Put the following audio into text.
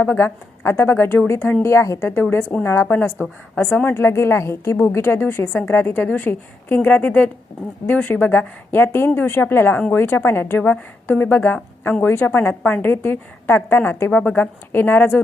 बघा आता बघा जेवढी थंडी आहे तर तेवढेच उन्हाळा पण असतो. असं म्हटलं गेलं आहे की भोगीच्या दिवशी, संक्रांतीच्या दिवशी, किंक्रांती दिवशी बघा या 3 दिवशी आपल्याला आंघोळीच्या पाण्यात जेव्हा तुम्ही बघा आंघोळीच्या पाण्यात पांढरे तीळ टाकताना तेव्हा बघा येणारा जो